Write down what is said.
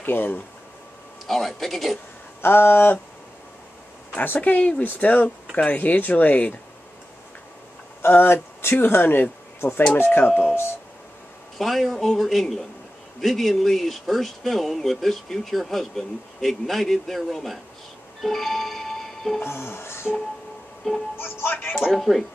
All right, pick again. That's okay. We still got a huge lead. 200 for famous couples. Fire Over England, Vivien Leigh's first film with this future husband, ignited their romance. Player 3.